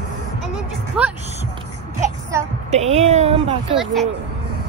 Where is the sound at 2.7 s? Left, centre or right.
Right.